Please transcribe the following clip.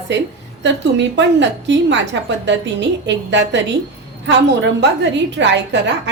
असेल तर तुम्ही पण नक्की माझ्या पद्धतीने एकदा तरी हा मोरंबा घरी ट्राय करा.